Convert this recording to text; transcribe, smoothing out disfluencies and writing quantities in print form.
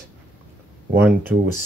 1, 2,